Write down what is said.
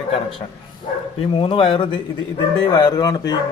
Connection. ഈ മൂന്ന് wire ഇതിന്റെ ഈ വയറുകളാണ് ഇപ്പോൾ ഈ.